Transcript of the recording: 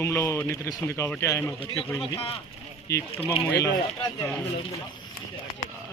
రూమ్లో నిద్రిస్తుంది కాబట్టి ఆమె బతికిపోయింది. ఈ కుటుంబము ఇలా.